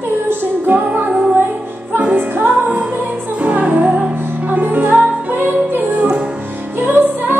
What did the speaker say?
You should go run away from this cold mix world. I'm in love with you. You said.